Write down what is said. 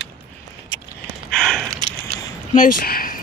Nice.